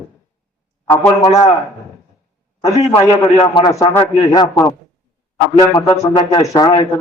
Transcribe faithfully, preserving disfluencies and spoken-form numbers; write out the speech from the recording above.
आपण मला कधी माझ्याकडे या, मला सांगा की ह्या प- आपल्या मतदारसंघातल्या शाळा आहेत.